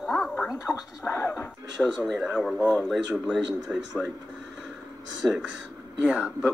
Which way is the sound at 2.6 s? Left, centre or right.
Left.